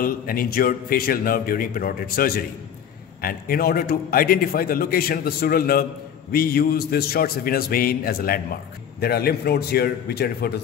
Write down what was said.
An injured facial nerve during parotid surgery. And in order to identify the location of the sural nerve, we use this short saphenous vein as a landmark. There are lymph nodes here which are referred to.